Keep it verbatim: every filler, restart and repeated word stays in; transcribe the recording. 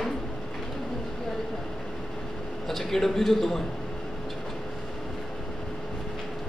अच्छा, के डब्ल्यू जो दो हैं। अच्छा।